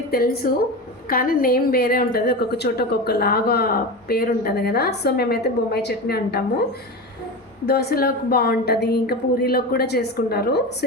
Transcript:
తెలుసు, కానీ నేమ్ వేరే ఉంటుంది, ఒక్కొక్క చోట ఒక్కొక్కలాగా పేరు ఉంటుంది కదా. సో మేమైతే బొంబాయి చట్నీ అంటాము. దోశలోకి బాగుంటుంది, ఇంకా పూరీలోకి కూడా చేసుకుంటారు. సో